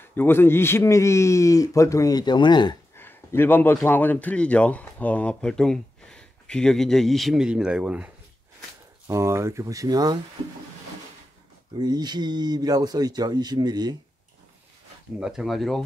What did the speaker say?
이것은 20mm 벌통이기 때문에 일반 벌통하고 좀 틀리죠. 벌통 규격이 이제 20mm입니다. 이거는 이렇게 보시면 여기 20이라고 써 있죠. 20mm. 마찬가지로.